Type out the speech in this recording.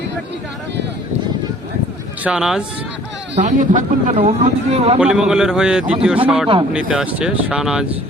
শাহনাজ দাঁড়িয়ে থাকবেন কেন? অন্যদিকে পল্লীমঙ্গলের হয়ে দ্বিতীয় শট নিতে আসছে শাহনাজ।